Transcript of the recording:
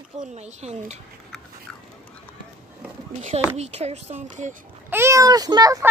On my hand because we curb stomped it. Ew, it smells.